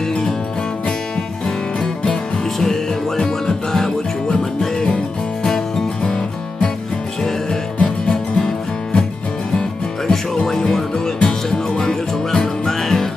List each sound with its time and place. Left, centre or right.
2.6 s music: centre
7.8 s music: centre
10.0 s music: centre